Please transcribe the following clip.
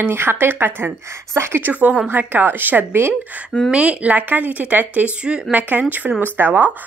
يعني حقيقة صح كي تشوفوهم هكا شابين، mais la qualité تاع ال tissu ما كانتش في المستوى.